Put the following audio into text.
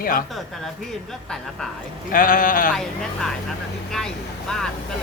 นี่เหรอ คอนเสิร์ตแต่ละที่มันก็แต่ละสายที่ เออเออเออ ไปแค่สายนั้นอะที่ใกล้บ้านก็